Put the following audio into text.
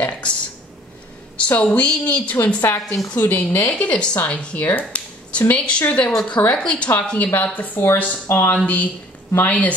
X. So we need to, in fact, include a negative sign here to make sure that we're correctly talking about the force on the minus